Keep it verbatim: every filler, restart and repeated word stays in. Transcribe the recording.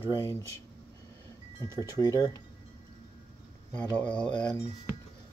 Range infratweeter, model L N.